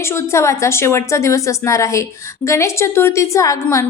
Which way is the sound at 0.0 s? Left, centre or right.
Left.